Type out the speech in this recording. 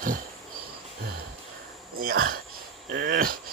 Ya.